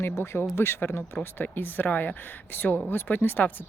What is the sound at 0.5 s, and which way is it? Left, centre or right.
Speech, left.